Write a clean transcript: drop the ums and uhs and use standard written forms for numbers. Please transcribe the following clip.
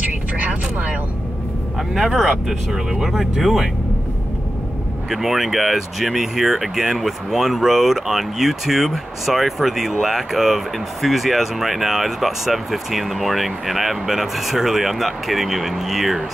Street for half a mile. I'm never up this early. What am I doing? Good morning, guys. Jimmy here again with One Road on YouTube. Sorry for the lack of enthusiasm right now. It is about 7:15 in the morning and I haven't been up this early. I'm not kidding you, in years.